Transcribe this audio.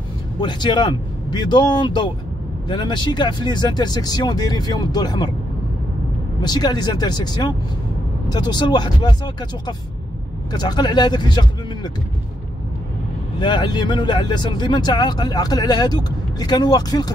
والاحترام بدون ضوء، لأن ماشي كاع في les intersections دايرين فيهم الضوء الأحمر، ماشي كاع les intersections. تتوصل واحد البلاصة كتوقف، كتعقل على هذاك اللي جا قبل منك، لا على اليمين ولا على اليسار، ديما انت عاقل على هذوك اللي كانوا واقفين.